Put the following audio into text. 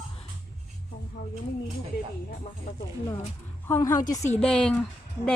ของเรายังไม่มีลูก baby ฮะมาส่ง เหรอฮองเฮาจะสีแดง